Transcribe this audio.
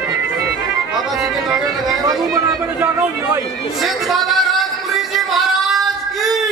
बाबा जी के नारे लगाए। बाबू बराबर जागा भाई। सिद्ध बाबा राजपुरी जी महाराज की।